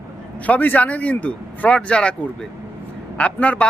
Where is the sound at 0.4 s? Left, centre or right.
Left.